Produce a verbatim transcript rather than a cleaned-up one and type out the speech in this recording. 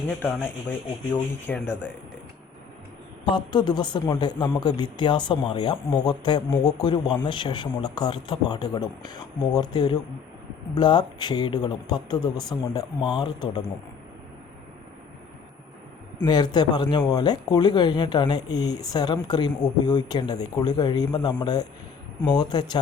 കഴിഞ്ഞിട്ടാണ് ഇവ ഉപയോഗിക്കേണ്ടത്. പത്ത് ദിവസം കൊണ്ട് നമുക്ക് വ്യത്യാസം അറിയാം. മുഖത്തെ മുഖക്കുരു വന്ന ശേഷമുള്ള കറുത്ത പാടുകളും മുഖത്തെ ഒരു ബ്ലാക്ക് ഷെയ്ഡുകളും പത്ത് ദിവസം കൊണ്ട് മാറി തുടങ്ങും. നേരത്തെ പറഞ്ഞ പോലെ കുളി കഴിഞ്ഞിട്ടാണ് ഈ സെറം ക്രീം ഉപയോഗിക്കേണ്ടത്. കുളി കഴിയുമ്പോൾ നമ്മുടെ മുഖത്തെ.